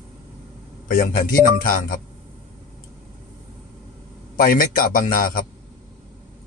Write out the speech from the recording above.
ไปยังแผนที่นำทางครับ ไปเมกะบางนาครับ